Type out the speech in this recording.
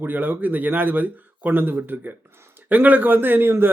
அளவுக்கு இந்த ஜனாதிபதி கொண்டு வந்து விட்டுருக்கு. எங்களுக்கு வந்து இனி இந்த